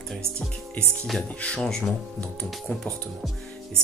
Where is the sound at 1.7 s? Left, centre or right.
Centre.